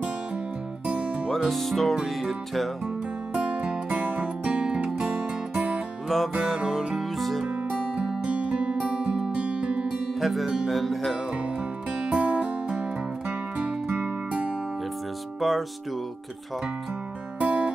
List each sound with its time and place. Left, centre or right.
0.8 s music: right
1.5 s music: centre
3.3 s music: right
4.9 s music: centre
7.0 s music: centre
7.4 s music: centre
9.8 s music: centre
12.0 s music: right
13.8 s music: right
15.4 s music: centre
17.4 s music: right